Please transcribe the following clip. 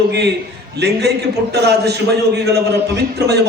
ಯೋಗಿ ಲಿಂಗೈಕ್ಯ ಪುಟ್ಟರಾಜ ಶಿವಯೋಗಿಗಳವರ ಪವಿತ್ರಮಯ.